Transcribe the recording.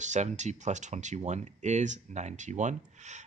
70 plus 21 is 91.